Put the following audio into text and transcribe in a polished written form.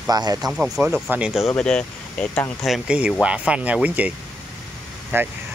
Và hệ thống phân phối lực phanh điện tử EBD để tăng thêm cái hiệu quả phanh nha quý anh chị. Đấy.